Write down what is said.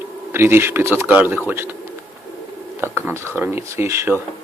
3500 каждый хочет. Так, надо сохраниться еще.